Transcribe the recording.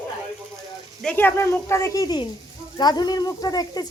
দেখি আপনার মুখটা দেখিয়ে দিন, রাঁধুনির মুখটা দেখতে।